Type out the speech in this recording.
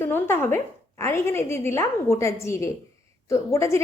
নোনতা হবে। আর এখানে দিয়ে দিলাম গোটা জিরে। তো গোটা জিরে।